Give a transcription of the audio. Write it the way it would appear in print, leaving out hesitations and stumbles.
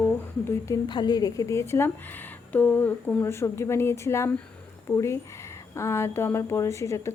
2-3 ফালি রেখে দিয়েছিলাম। তো কুমড়োর সবজি বানিয়েছিলাম, পুরি। আর তো আমার পড়োশির একটা।